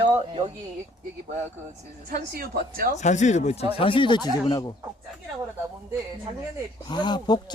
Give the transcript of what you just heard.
여기 뭐야 그 산수유 벗죠? 산수유도 멋지. 산수유도 지저분하고. 복작이라고 하는 나무인데 작년에 비가 아, 너무 많이.